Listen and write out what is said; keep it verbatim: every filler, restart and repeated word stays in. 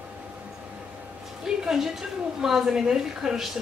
İlk önce tüm bu malzemeleri bir karıştıralım.